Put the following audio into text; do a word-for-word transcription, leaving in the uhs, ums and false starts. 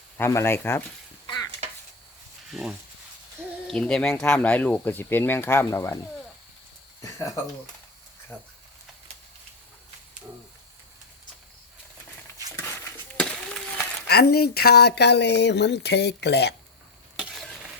ทำอะไรครับ โอ้ย กินแต่แมงข้ามหลายลูกก็สิเป็นแมงข้ามแล้ววัน ครับ อันนี้คากะเลมันเคแกลบ